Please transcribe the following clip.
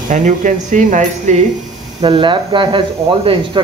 And you can see nicely the lab guy has all the instructions.